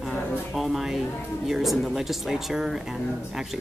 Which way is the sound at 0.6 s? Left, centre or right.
Centre.